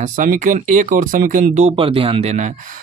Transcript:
समीकरण 1 और समीकरण 2 पर ध्यान देना है।